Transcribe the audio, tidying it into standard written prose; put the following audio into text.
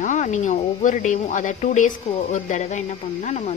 நீங்கள் ஒவ்வொரு டேவும், அதாவது 2 டேஸ்க்கு ஒரு தடவை என்ன பண்ணணும்னா நம்ம.